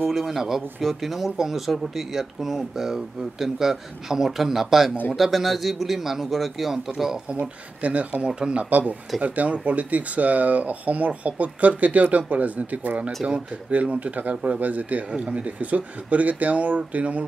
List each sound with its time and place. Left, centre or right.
0.1 s a man's voice: centre
7.8 s speech: right
8.3 s speech: right
8.6 s speech: right
14.3 s speech: right
14.6 s speech: right
15.0 s speech: right